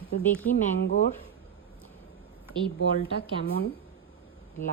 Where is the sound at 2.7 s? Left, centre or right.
Left.